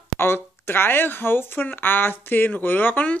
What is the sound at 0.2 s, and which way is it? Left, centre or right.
Speech, left.